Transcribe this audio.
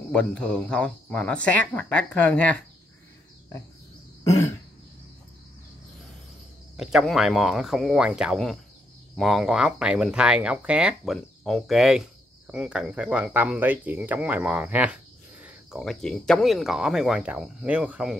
Bình thường thôi mà nó sát mặt đất hơn ha. Đây. Cái chống mài mòn không có quan trọng, mòn con ốc này mình thay con ốc khác mình ok, không cần phải quan tâm tới chuyện chống mài mòn ha. Còn cái chuyện chống dính cỏ mới quan trọng, nếu không.